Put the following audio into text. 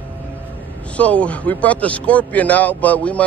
So we brought the Scorpion out, but we might